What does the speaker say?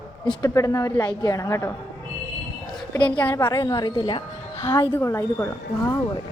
ഇഷ്ടപ്പെടുന്നവർ ലൈക്ക് ചെയ്യണം കേട്ടോ. പിന്നെ എനിക്കങ്ങനെ പറയൊന്നും അറിയത്തില്ല. ആ, ഇത് കൊള്ളാം, ഇത് കൊള്ളാം, വാ.